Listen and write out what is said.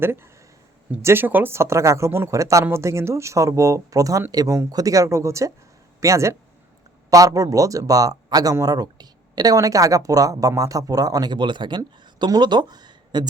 যে সকল ছত্রাক আক্রমণ করে তার মধ্যে কিন্তু সর্বপ্রধান এবং ক্ষতিকারক রোগ হচ্ছে পেঁয়াজের পার্পল ব্লজ বা আগামরা রোগটি। এটাকে অনেকে আগা পোড়া বা মাথা পোড়া অনেকে বলে থাকেন। তো মূলত।